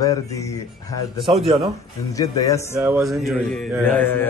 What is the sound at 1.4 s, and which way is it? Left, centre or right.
Speech, centre.